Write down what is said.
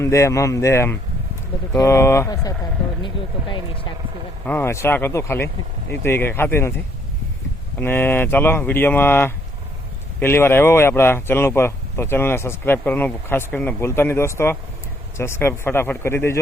દે મમ દે એમ. બધું તો નીકળ્યું તો કાંઈ નહીં, શાક સિવાય. હા, શાક હતું ખાલી, એ તો એ કંઈ ખાતી નથી. અને ચાલો, વિડીયોમાં પહેલી વાર આવ્યો હોય આપણા ચેનલ ઉપર તો ચેનલને સબસ્ક્રાઈબ કરવાનું ખાસ કરીને ભૂલતા નહીં દોસ્તો. સબસ્ક્રાઈબ ફટાફટ કરી દેજો.